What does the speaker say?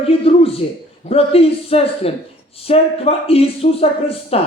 Дорогі друзі, брати і сестри, церква Ісуса Христа.